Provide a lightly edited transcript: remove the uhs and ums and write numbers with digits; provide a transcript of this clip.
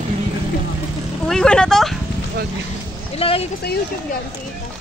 Uwi ko na to. Ilalagay ko sa YouTube yan, tita.